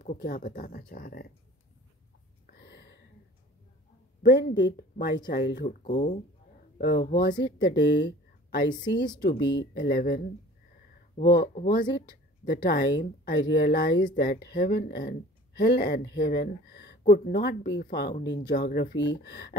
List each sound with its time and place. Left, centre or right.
0.0 s speech: left
2.4 s a sound: left
4.3 s speech: left
7.4 s speech: left
9.3 s speech: left